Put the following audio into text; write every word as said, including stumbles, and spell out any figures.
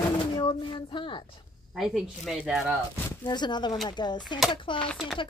In the old man's hat. I think she made that up. There's another one that goes, Santa Claus, Santa